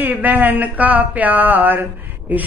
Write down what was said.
बहन का प्यार।